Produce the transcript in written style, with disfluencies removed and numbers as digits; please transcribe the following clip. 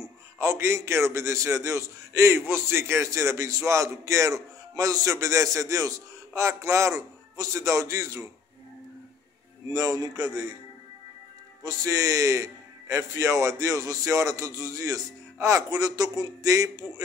Alguém quer obedecer a Deus? Ei, você quer ser abençoado? Quero. Mas você obedece a Deus? Ah, claro. Você dá o dízimo? Não, nunca dei. Você é fiel a Deus? Você ora todos os dias? Ah, quando eu estou com tempo,